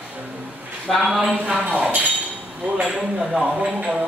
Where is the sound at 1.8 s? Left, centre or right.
Right.